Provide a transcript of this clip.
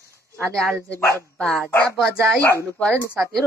अनि आज चाहिँ मेरो बाजा बजाइ हुनु पर्यो नि साथीहरू।